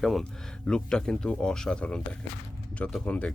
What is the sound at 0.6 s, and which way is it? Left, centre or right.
Speech, centre.